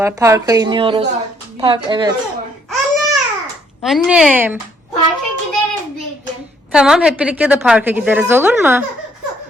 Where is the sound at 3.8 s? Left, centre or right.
Centre.